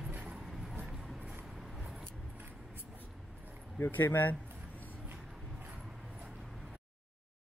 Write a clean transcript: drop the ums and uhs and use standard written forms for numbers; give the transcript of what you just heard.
You okay, man?